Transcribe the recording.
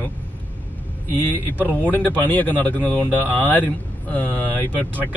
ഈ ഇപ്പൊ റോഡിന്റെ പണിയൊക്കെ നടക്കുന്നത് കൊണ്ട് ആരും ഇപ്പൊ ട്രക്ക്.